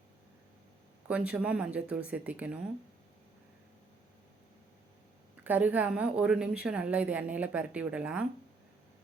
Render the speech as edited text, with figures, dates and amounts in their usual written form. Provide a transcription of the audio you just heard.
கொஞ்சமாக மஞ்சத்தூள் சேர்த்திக்கணும். கருகாமல் ஒரு நிமிஷம் நல்லா இதை எண்ணெயில் பரட்டி விடலாம்.